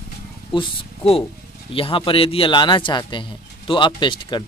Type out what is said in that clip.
उसको यहाँ पर यदि लाना चाहते हैं तो आप पेस्ट कर।